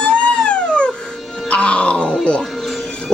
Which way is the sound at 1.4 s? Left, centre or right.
Left.